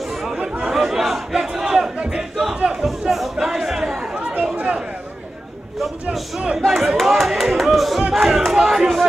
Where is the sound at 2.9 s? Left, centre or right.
Centre.